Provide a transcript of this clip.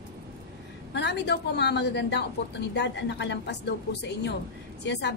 Marami daw po mga magagandang oportunidad ang nakalampas daw po sa inyo. Sinasabi